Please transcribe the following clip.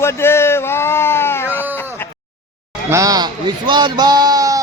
Birthday वा. हा, विश्वास भाई.